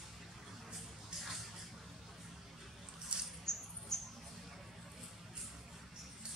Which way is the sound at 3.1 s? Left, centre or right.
Right.